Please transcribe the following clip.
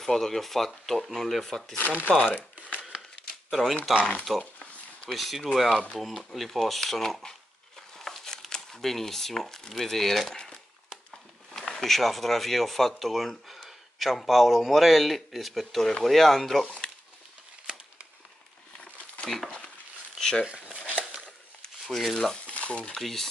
Foto che ho fatto non le ho fatte stampare, però intanto questi due album li possono benissimo vedere. Qui c'è la fotografia che ho fatto con Giampaolo Morelli, l'ispettore Coliandro. Qui c'è quella con